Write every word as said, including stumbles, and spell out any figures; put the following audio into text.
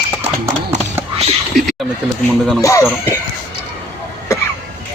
మిత్రులకు ముందుగా నమస్కారం.